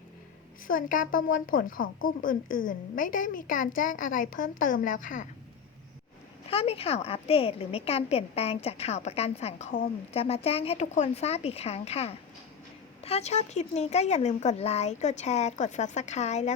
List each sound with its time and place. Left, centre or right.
0.7 s a woman's voice: left
6.5 s a woman's voice: left